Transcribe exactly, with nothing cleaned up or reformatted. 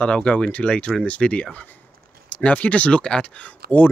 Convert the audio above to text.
That I'll go into later in this video. Now, if you just look at ordinary